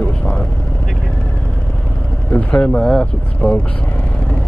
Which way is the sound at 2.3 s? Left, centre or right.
Left.